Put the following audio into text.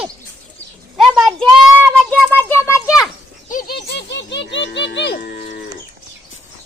A Baaja Baaja Baaja Baaja. T T T T T T T T.